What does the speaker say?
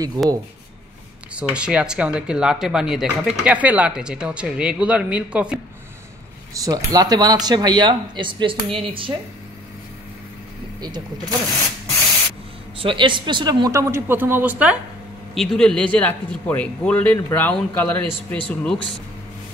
গো। So সে আজকে আমাদেরকে লাটে বানিয়ে দেখাবে, ক্যাফে লাটে, যেটা হচ্ছে regular milk coffee. So latte বানাচ্ছে ভাইয়া, এসপ্রেসো নিয়ে নিচ্ছে। এটা খুলতে পারেন। সো এসপ্রেসোটা মোটামুটি প্রথম অবস্থায় ইঁদুরের লেজের আকৃতির পরে গোল্ডেন ব্রাউন কালারের এসপ্রেসো লুকস।